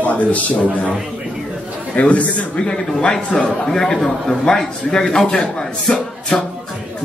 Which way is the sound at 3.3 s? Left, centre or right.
Left.